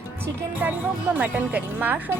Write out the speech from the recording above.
Chicken curry হোক বা mutton curry, মা সব।